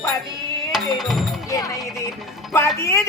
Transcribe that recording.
பதியே தெய்வம். என்ன இது? பதியே.